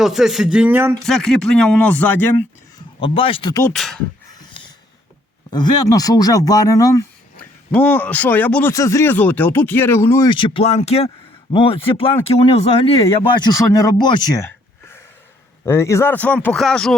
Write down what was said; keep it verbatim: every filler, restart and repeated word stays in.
Оце сидіння, це кріплення воно ззаді. От бачите, тут видно, що вже варено. Ну що, я буду це зрізувати. Отут є регулюючі планки. Ну, ці планки, вони взагалі, я бачу, що не робочі. Е, І зараз вам покажу.